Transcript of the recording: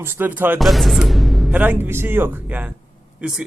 Komşuda bir tadilat sesi. Herhangi bir şey yok yani.